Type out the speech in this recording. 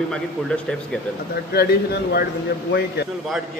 मागीर फुडले स्टेप्स घेतले. आतां ट्रेडिशनल वाट म्हणजे वंय. ट्रेडिशनल वाट जी.